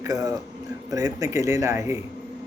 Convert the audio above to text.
प्रयत्न केलेला आहे.